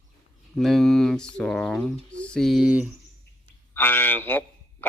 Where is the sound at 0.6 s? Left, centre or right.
Centre.